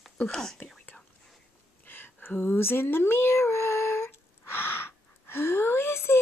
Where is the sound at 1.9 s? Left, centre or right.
Left.